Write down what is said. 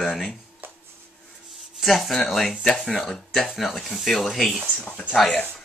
Burning. Definitely, definitely, definitely can feel the heat of the tyre.